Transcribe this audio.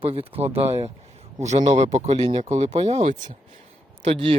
Повідкладає. Уже нове покоління, коли появиться, тоді.